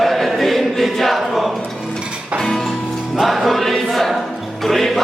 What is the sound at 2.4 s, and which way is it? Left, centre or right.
Music, centre.